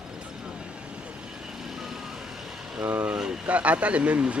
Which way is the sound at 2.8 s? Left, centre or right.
Right.